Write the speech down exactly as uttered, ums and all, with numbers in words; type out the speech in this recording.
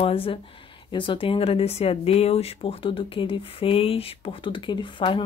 Eu só tenho a agradecer a Deus por tudo que Ele fez, por tudo que Ele faz.